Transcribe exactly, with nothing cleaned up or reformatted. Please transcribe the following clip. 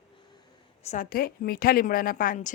સાથે મીઠા લીમડાના પાન છે.